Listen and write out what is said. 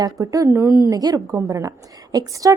ಹಾಕ್ಬಿಟ್ಟು ನುಣ್ಣಗೆ ರುಬ್ಕೊಂಬರೋಣ. ಎಕ್ಸ್ಟ್ರಾ.